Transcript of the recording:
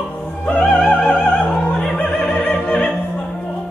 (no speech)